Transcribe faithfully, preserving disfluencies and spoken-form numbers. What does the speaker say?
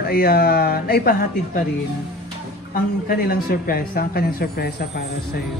Ay uh, naipahatid pa rin ang kanilang sorpresa, ang kanyang sorpresa para sa iyo.